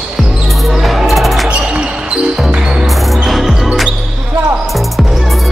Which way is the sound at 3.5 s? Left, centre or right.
Centre.